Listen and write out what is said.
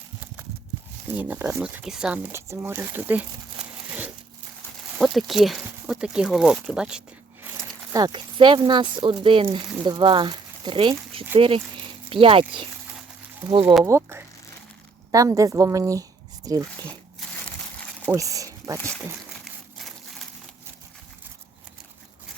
Ні, напевно, такі самі, чи це може туди. Отакі головки, бачите? Так, це в нас 1, 2, 3, 4, 5 головок. Там, де зломані стрілки. Ось, бачите.